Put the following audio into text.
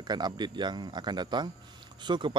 Update yang akan datang. So kepada